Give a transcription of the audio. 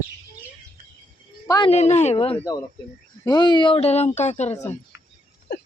पाणी नाही व. जावं लागतंय मग. हे एवढ्या लांब काय करायचं?